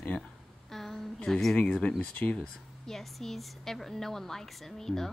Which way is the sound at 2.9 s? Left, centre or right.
Centre.